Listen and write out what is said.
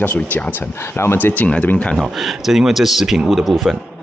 较属于夹层。来，我们直接进来这边看哈，这因为这食品屋的部分。